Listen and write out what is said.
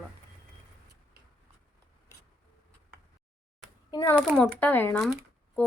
ഇനി നമുക്ക് മുട്ട വേണം.